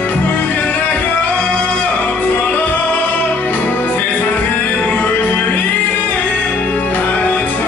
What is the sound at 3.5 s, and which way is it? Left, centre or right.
Music, left.